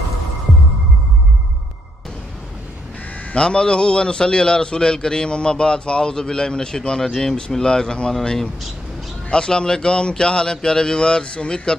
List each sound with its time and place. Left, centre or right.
3.3 s a man's voice: left
7.1 s speech: centre
7.3 s a man's voice: left